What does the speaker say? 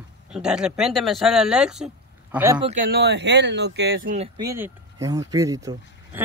De repente me sale Alexis. Es porque no es él, no que es un espíritu. Es un espíritu.